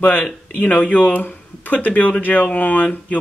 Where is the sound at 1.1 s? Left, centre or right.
Left.